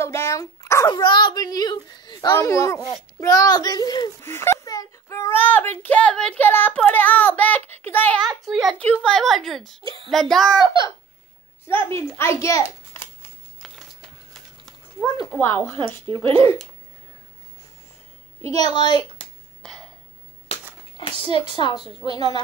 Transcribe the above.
Go down. I'm robbing you. I'm robbing. For robbing Kevin, can I put it all back? Because I actually had two 500s. Da-da. So that means I get one. Wow, that's stupid. You get like 6 houses. Wait, no, not.